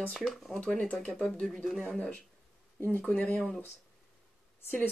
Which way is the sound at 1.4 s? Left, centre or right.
Centre.